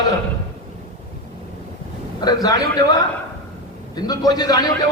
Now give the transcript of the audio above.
अरे, जाणीव ठेवा, हिंदुत्वाची जाणीव ठेवा.